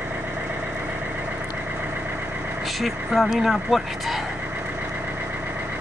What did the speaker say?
Și la mine a pornit.